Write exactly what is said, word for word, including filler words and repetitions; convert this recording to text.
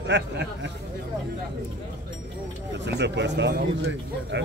Ți-l dă pe ăsta.